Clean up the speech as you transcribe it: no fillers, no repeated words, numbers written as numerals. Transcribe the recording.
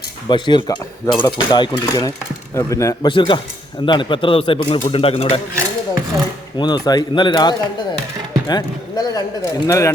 ബഷീർക്ക ഇതവിടെ ഫുഡ് ആയിക്കൊണ്ടിരിക്കുകയാണ്. പിന്നെ ബഷീർക്ക, എന്താണ് ഇപ്പോൾ എത്ര ദിവസമായി ഇപ്പോൾ നിങ്ങൾ ഫുഡ് ഉണ്ടാക്കുന്നത് ഇവിടെ? 3 ദിവസമായി. ഇന്നലെ രാത്രി 2 നേരം. ഇന്നലെ 2 നേരം. ഇന്നലെ.